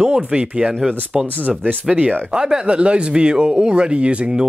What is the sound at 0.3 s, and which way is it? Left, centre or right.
Speech, right.